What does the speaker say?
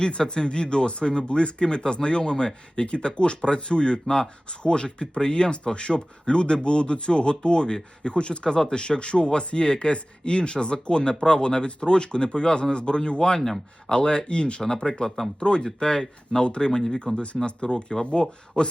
Діліться цим відео своїми близькими та знайомими, які також працюють на схожих підприємствах, щоб люди були до цього готові. І хочу сказати, що якщо у вас є якесь інше законне право на відстрочку, не пов'язане з бронюванням, але інше, наприклад, там троє дітей на утриманні віком до 18 років, або